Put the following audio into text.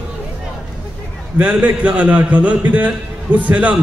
Vermekle alakalı bir de bu selam.